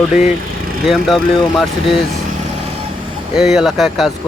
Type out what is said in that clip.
Audi, BMW, Mercedes এই এলাকায় কাজ।